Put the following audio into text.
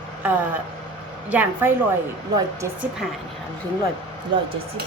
ย่างไฟ175เนี่ยค่ะถึง100 170